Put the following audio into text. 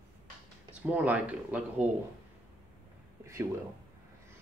It's more like a hole, if you will.